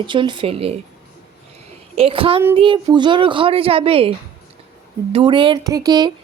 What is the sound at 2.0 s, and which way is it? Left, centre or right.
A woman's voice, right.